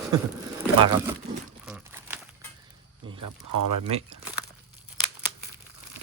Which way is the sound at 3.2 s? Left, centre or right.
Right.